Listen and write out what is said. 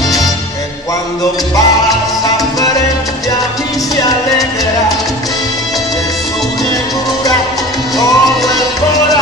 Que cuando pasa frente a mí se alegra de su negrura todo el corazón.